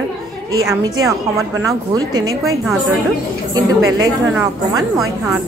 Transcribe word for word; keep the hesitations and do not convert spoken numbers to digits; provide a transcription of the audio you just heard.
এই আমি যে অসমত বনাওঁ ঘোল, তেনেকুৱাই সিহঁতৰটো, কিন্তু বেলেগ ধৰণৰ অকণমান। মই সিহঁত।